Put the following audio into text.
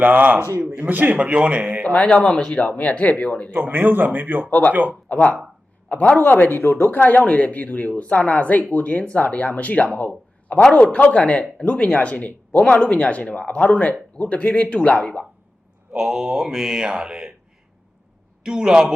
လား။ မရှိဘူး။ မရှိရင်မပြောနဲ့။ တမိုင်းเจ้าမှမရှိတာကိုမင်းကထည့်ပြောနေတယ်။ တော့မင်းဥစ္စာမင်းပြော။ ဟုတ်ပါ။ ပြော။ အဘတို့ကပဲဒီလိုဒုက္ခရောက်နေတဲ့ပြည်သူတွေကိုစာနာစိတ်ကိုချင်းစာတရားမရှိတာမဟုတ်ဘူး။အဘတို့ထောက်ခံတဲ့အမှုပညာရှင်တွေဘောမအမှုပညာရှင်တွေပါအဘတို့နဲ့အခုတဖြည်းဖြည်းတူလာပြီပါ။ ဩမင်းရလေတူတာ။